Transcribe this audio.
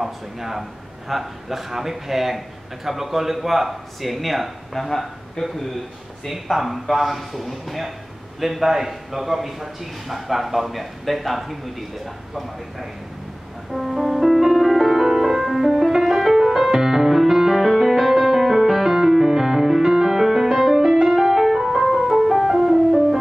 ความสวยงามนะฮะราคาไม่แพงนะครับแล้วก็เรียกว่าเสียงเนี่ยนะฮะก็คือเสียงต่ำกลางสูงพวกนี้เล่นได้แล้วก็มี touching หนักกลางเบาเนี่ยได้ตามที่มือดีเลยนะเข้ามาใกล้ๆนะ